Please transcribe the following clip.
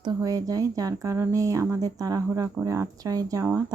হয়ে যায়, যার কারণেই আমাদের তাড়াহুড়া করে আত্রায় যাওয়া।